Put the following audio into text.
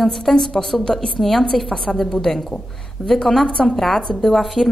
W ten sposób do istniejącej fasady budynku. Wykonawcą prac była firma.